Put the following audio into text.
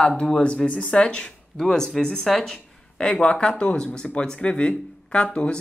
2 vezes 7, 2 vezes 7 é igual a 14. Você pode escrever 14.